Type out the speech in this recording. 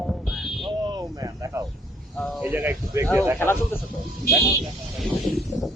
ও man, দেখাও এই জায়গায় একটু ব্রেক দিয়ে দেখাও। খেলা চলতেছে তো। দেখাও, দেখাও, দেখাও।